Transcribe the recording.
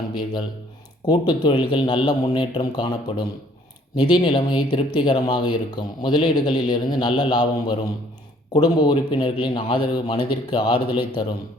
காண்பீர்கள். கூட்டுத் தொழில்கள் நல்ல முன்னேற்றம் காணப்படும். நிதி நிலைமை திருப்திகரமாக இருக்கும். முதலீடுகளில் இருந்து நல்ல லாபம் வரும். குடும்ப உறுப்பினர்களின் ஆதரவு மனதிற்கு ஆறுதலை தரும்.